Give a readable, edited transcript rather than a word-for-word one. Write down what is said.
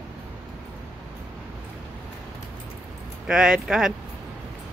Good. Go ahead.